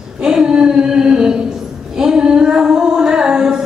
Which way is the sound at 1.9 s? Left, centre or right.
Centre.